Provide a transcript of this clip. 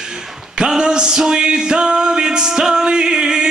Kada su i David stali.